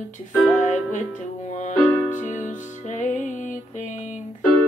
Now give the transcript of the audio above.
To fight with the one to say things.